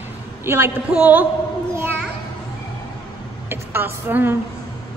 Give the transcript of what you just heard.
You like the pool? Yeah. It's awesome.